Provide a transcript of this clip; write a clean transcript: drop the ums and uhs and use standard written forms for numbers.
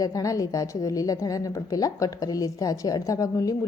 ધાણા લીધા છે, તો લીલા ધાણાને પણ પહેલાં કટ કરી લીધા છે. અડધા ભાગનું લીંબુ.